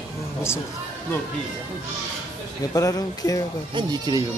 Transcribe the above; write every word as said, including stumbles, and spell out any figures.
Oh, look, look here. Yeah, but I don't care about And you could even.